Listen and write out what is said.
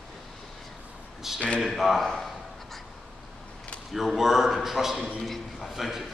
And standing by your word and trusting you. I thank you.